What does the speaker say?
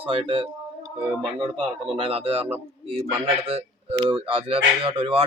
ആയിട്ട് മണ്ണെടുപ്പ് നടക്കുന്നുണ്ടായിരുന്നു. അത് കാരണം ഈ മണ്ണെടുത്ത് അതിനകത്തായിട്ട് ഒരുപാട്.